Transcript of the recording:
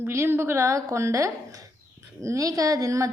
விளிம்புகளாக கொண்ட இணைக்காத திண்ம.